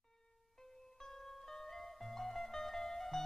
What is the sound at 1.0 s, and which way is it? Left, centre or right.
Music, centre.